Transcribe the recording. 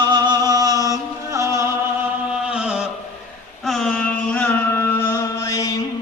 เอิงเอย